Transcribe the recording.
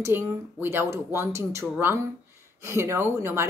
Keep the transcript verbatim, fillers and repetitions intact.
Without wanting to run, you know, no matter.